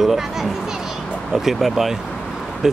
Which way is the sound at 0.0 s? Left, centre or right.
Centre.